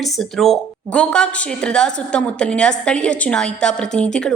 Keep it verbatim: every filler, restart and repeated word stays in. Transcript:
ನಡೆಸಿದ್ರು. ಗೋಕಾಕ್ ಕ್ಷೇತ್ರದ ಸುತ್ತಮುತ್ತಲಿನ ಸ್ಥಳೀಯ ಚುನಾಯಿತ ಪ್ರತಿನಿಧಿಗಳು.